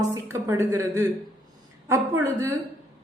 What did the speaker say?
வாசிக்கப்படுகிறது. அப்பொழுது.